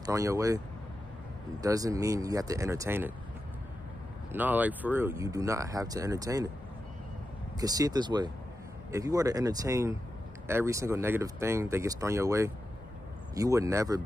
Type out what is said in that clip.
Thrown your way doesn't mean you have to entertain it. No, like for real, you do not have to entertain it. Because see it this way. If you were to entertain every single negative thing that gets thrown your way, you would never